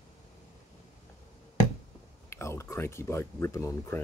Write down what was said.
Old cranky bloke ripping on